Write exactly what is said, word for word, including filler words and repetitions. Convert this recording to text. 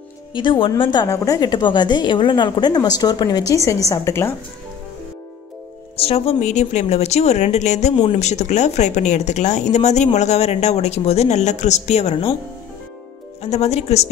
இது one month ஆனால் கூட கெட்டு போகாது. எவ்வளோ நாள் கூட நம்ம ஸ்டோர் பண்ணி வச்சு செஞ்சு சாப்பிட்டுக்கலாம். ஸ்டவ்வை மீடியம் ஃப்ளேமில் வச்சு ஒரு ரெண்டுலேருந்து மூணு நிமிஷத்துக்குள்ளே ஃப்ரை பண்ணி எடுத்துக்கலாம். இந்த மாதிரி மிளகாவை ரெண்டாக உடைக்கும் போது நல்லா கிறிஸ்பியாக வரணும். அந்த மாதிரி கிறிஸ்பி.